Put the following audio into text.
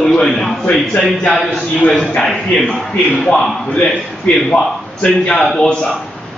力位能，所以增加就是因为是改变嘛，变化嘛，对不对？变化增加了多少？